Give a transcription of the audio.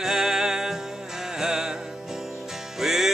hand.